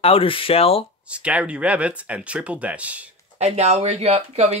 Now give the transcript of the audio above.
Outer Shell, Scaredy Rabbit and Triple Dash. And now we're coming.